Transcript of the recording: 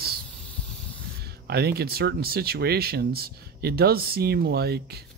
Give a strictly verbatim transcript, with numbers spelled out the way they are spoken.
I think in certain situations, it does seem like.